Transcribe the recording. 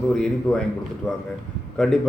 ஒரு இனிப்பு வாங்கி கொடுத்துட்டு வாங்க. கண்டிப்பாக.